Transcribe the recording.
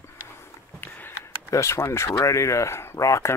This one's ready to rock and